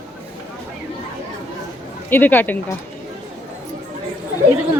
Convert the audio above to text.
இது காட்டுங்கக்கா. இதுவும்.